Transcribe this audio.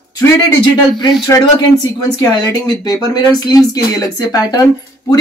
3D digital print, thread work and sequence की highlighting with paper mirror, sleeves के लिए अलग से पैटर्न, पूरी।